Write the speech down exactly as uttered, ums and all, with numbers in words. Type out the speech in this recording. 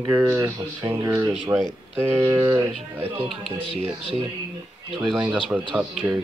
My finger is right there. I think you can see it. See? It's wiggling. That's where the top gear.